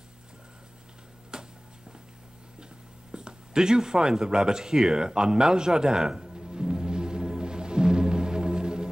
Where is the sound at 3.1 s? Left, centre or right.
Centre.